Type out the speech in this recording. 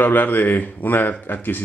Hablar de una adquisición.